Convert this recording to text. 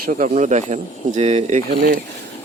দর্শক, আপনারা দেখেন যে এখানে